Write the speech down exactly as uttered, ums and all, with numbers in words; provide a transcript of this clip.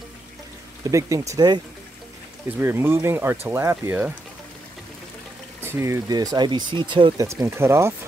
The big thing today is we're moving our tilapia to this I B C tote that's been cut off.